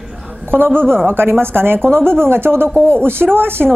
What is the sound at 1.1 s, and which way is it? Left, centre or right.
Speech, right.